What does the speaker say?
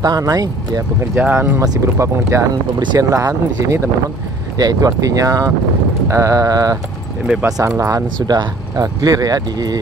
Tanai ya, pengerjaan masih berupa pengerjaan pembersihan lahan di sini teman-teman, yaitu artinya pembebasan lahan sudah clear ya di